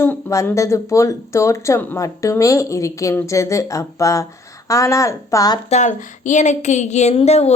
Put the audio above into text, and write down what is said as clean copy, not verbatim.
வந்தது போல் தோற்றம் மட்டுமே இருக்கின்றது அப்பா. ஆனால் பார்த்தால் எனக்கு எந்த